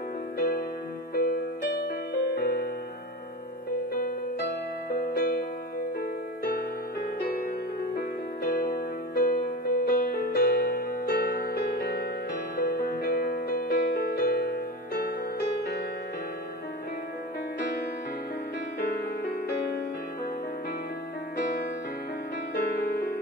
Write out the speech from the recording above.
(no speech)